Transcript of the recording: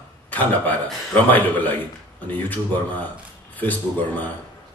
ठन्डा पारेर रमाइलोको लागि। अनि युट्युबहरूमा, फेसबुकहरूमा।